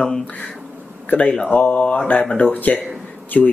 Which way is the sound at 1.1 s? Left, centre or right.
Left.